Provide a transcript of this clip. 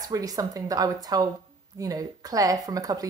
Really something that I would tell, you know, Claire from a couple of